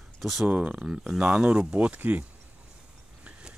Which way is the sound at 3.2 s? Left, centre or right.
Right.